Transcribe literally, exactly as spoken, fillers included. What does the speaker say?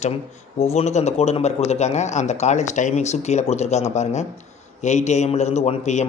ஒவ்வொன்றுக்கும் அந்த கோடு நம்பர் கொடுத்துருக்காங்க. அந்த காலேஜ் டைமிங்ஸும் கீழே கொடுத்துருக்காங்க பாருங்கள். Eight ஏஎம்லேருந்து one PM.